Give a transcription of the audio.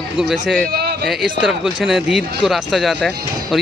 वैसे इस तरफ गुलशन हदीद को रास्ता जाता है और।